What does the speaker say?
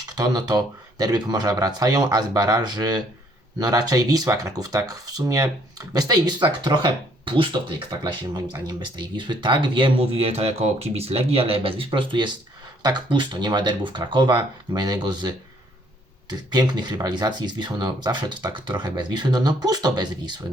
Kto, no to derby Pomorza wracają, a z baraży no raczej Wisła Kraków, tak w sumie bez tej Wisły tak trochę pusto w tej Ekstraklasie moim zdaniem, bez tej Wisły. Tak, wiem, mówię to jako kibic Legii, ale bez Wisły po prostu jest tak pusto, nie ma derbów Krakowa, nie ma jednego z tych pięknych rywalizacji z Wisłą, no zawsze to tak trochę bez Wisły, no pusto bez Wisły.